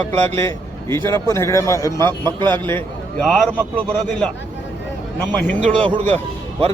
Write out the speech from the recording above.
ಮಕ್ಕಳಾಗಲಿ, ಈಶ್ವರಪ್ಪನ ಹೆಗಡೆ ಮಕ್ಕಳಾಗಲಿ, ಯಾರ ಮಕ್ಕಳು ಬರೋದಿಲ್ಲ. ನಮ್ಮ ಹಿಂದುಳಿದ ಹುಡುಗ.